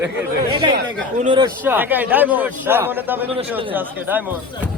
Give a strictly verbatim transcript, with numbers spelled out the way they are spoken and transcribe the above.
পনেরোশো। ডায়মন্ড, ডায়মন্ডের দামে বিক্রি হচ্ছে আজকে ডায়মন্ড।